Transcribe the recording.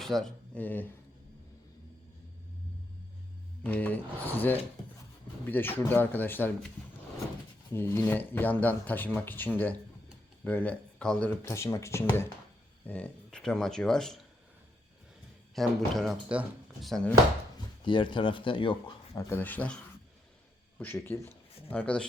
Arkadaşlar size bir de şurada arkadaşlar yine yandan taşımak için de böyle kaldırıp taşımak için de tutamacı var. Hem bu tarafta sanırım, diğer tarafta yok arkadaşlar. Bu şekil. Arkadaşlar.